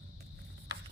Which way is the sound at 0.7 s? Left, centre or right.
Right.